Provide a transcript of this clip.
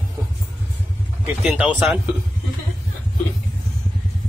15,000.